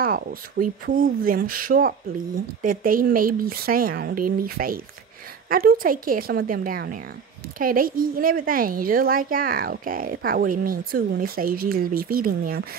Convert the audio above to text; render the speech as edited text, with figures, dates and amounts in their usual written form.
Reprove them sharply, that they may be sound in the faith. I do take care of some of them down there. Okay, they eat and everything, just like y'all, okay? That's probably what it means, too, when they say Jesus be feeding them.